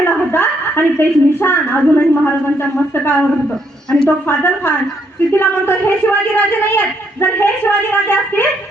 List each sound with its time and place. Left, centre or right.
0.0 s a woman's voice: left
4.3 s a man's voice: left